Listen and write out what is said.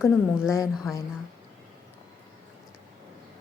কোনো মূল্যায়ন হয় না।